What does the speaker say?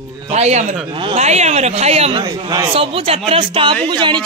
ଭାଇ ଆମର, ଭାଇ ଆମର, ଭାଇ ଆମର ସବୁ ଯାତ୍ରା ଷ୍ଟାଫଙ୍କୁ ଜାଣି।